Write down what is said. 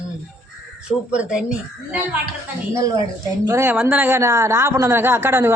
Super தண்ணி, மின்னல் water தண்ணி. பாருங்க, வந்தனாக்கா நான் பண்ண வந்தனாக்கா அக்காட வந்து.